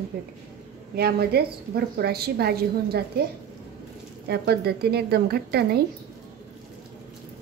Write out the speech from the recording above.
पीठ यामध्येच भरपूर अशी भाजी होऊन जाते. त्या पद्धतीने एकदम घट्ट नाही.